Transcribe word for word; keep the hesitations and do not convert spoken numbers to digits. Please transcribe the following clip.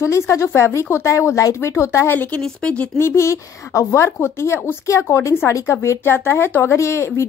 इसका जो फैब्रिक होता है वो लाइट वेट होता है, लेकिन इस पे जितनी भी वर्क होती है उसके अकॉर्डिंग साड़ी का वेट जाता है। तो अगर ये